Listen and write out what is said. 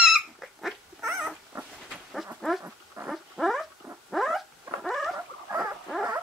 (no speech)